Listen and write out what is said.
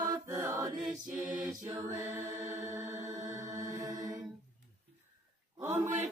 Pfü o de shi shü we. O mwe.